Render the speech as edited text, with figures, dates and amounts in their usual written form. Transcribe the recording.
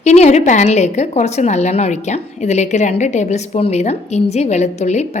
ഇനി ഒരു പാനിലേക്ക് കുറച്ച് നല്ലെണ്ണ ഒഴിക്കാം. ഇതിലേക്ക് 2 ടേബിൾ സ്പൂൺ വീതം ഇഞ്ചി, വെളുത്തുള്ളി,